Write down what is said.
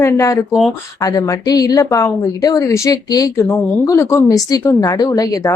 ஃப்ரெண்டா இருக்கும். அது மட்டும் இல்லப்பா, உங்ககிட்ட ஒரு விஷயம் கேட்கணும். உங்களுக்கும் மிஸ்டிக்கும் நடுவுல ஏதாவது